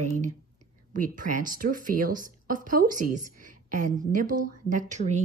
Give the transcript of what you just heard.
We'd prance through fields of posies and nibble nectarine.